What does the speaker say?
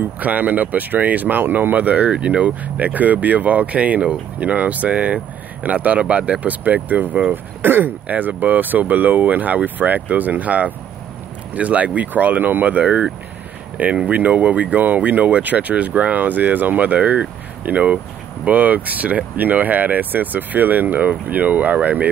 Climbing up a strange mountain on Mother Earth, you know, that could be a volcano, you know what I'm saying? And I thought about that perspective of as above, so below, and how we fractals, and how just like we crawling on Mother Earth and we know where we going, we know what treacherous grounds is on Mother Earth, you know, bugs should, you know, have that sense of feeling of, you know, all right, maybe